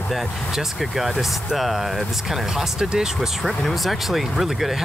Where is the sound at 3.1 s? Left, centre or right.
Centre.